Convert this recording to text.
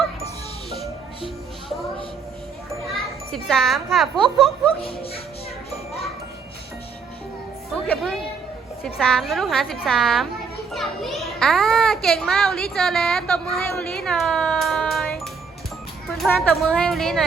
13ค่ะฟุกฟุกฟุก ฟุกอย่าพึ่ง13นะลูกหา13เก่งมากอุลิเจอแล้วตบมือให้อุลิหน่อย เพื่อนๆตบมือให้อุลิหน่อย